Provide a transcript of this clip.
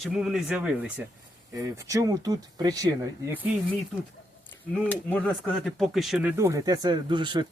Чому вони з'явилися? В чому тут причина? Який мій тут, ну, можна сказати, поки що недогляд. Я це дуже швидко.